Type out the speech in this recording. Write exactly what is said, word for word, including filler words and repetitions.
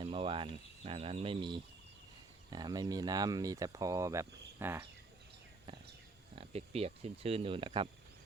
เมื่อวานนั้นไม่มี ไม่มีน้ำมีแต่พอแบบอ่า เปียกๆชื้นๆอยู่นะครับ